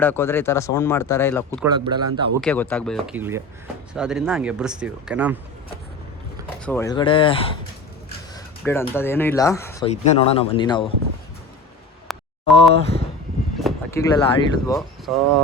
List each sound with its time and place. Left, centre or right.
0.0 s speech: centre
1.5 s speech: centre
2.4 s speech: centre
6.6 s speech: centre
8.6 s speech: centre
9.9 s speech: centre
12.1 s a sound: centre
13.6 s speech: centre